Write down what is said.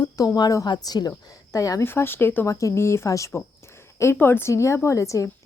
তোমারও হাত ছিল, তাই আমি ফাঁসলে তোমাকে নিয়ে ফাঁসবো। এরপর জিনিয়া বলে যে,